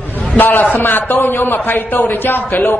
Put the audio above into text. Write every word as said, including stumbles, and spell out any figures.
ដល់ស្មាទោសញោមម្ភៃទោសទៅចោះគីឡូ។